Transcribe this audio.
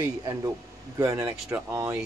End up growing an extra eye.